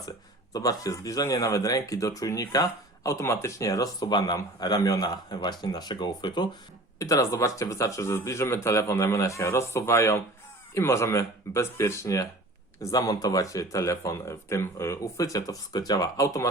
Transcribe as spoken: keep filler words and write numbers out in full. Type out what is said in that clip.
Zobaczcie, zbliżenie nawet ręki do czujnika automatycznie rozsuwa nam ramiona właśnie naszego uchwytu. I teraz zobaczcie, wystarczy, że zbliżymy telefon, ramiona się rozsuwają i możemy bezpiecznie zamontować telefon w tym y, uchwycie. To wszystko działa automatycznie.